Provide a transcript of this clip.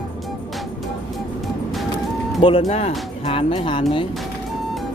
โบโลน่าหารไหมหารไหม